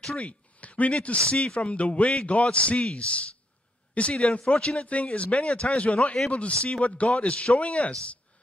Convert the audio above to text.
We need to see from the way God sees. You see, the unfortunate thing is many a times we are not able to see what God is showing us.